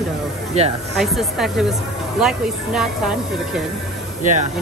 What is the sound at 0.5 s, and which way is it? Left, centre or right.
Speech, centre.